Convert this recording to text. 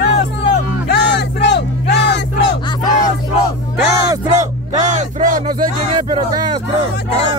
Castro, Castro, Castro, Castro, Castro, Castro, no sé quién es, pero Castro.